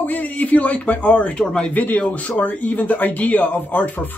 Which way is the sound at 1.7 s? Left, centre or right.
Left.